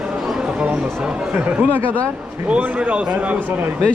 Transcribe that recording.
Kafa lambası. Bu ne kadar? 10 lira olsun abi. 5.